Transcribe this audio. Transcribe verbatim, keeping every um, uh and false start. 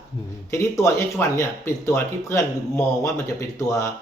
อืม ทีนี้ตัว เอช วัน เนี่ยเป็นตัวที่เพื่อนมองว่ามันจะเป็นตัว